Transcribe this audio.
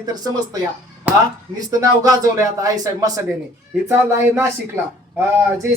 तर समजतं या. हा, नुसतं नाव गाजवलंय आता आईसाहेब मसाल्याने. हे चाललं आहे नाशिकला. जे.